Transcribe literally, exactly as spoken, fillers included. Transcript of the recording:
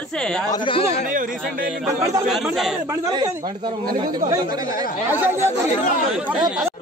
బండి తాళం.